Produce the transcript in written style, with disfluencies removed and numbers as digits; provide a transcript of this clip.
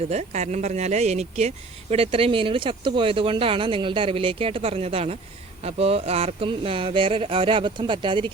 കാരണം പറഞ്ഞാൽ എനിക്ക് ഇവിടെ ഇത്രയും മീനുകൾ ചത്തുപോയത് കൊണ്ടാണ് നിങ്ങളുടെ അറിവിലേക്കായിട്ട് പറഞ്ഞതാണ്. അപ്പോൾ ആർക്കും വേറെ ഒരബദ്ധം പറ്റാതിരിക്കാൻ.